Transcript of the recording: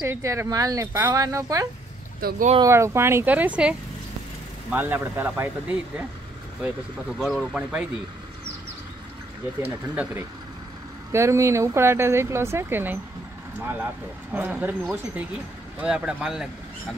અત્યારે માલને પાવાનો પણ તો ગોળવાળું પાણી કરે છે. માલને આપણે પહેલા પાઈ તો દઈ જ, તો એ પછી પાછું ગોળવાળું પાણી પાઈ દઈએ, જેથી એને ઠંડક રહે. ગરમી ને ઉકળાટ જ એટલો છે કે નહીં? માલ આપે. હવે ગરમી ઓછી થઈ ગઈ, તો આપણે માલને.